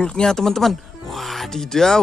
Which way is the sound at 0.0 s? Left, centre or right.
Left.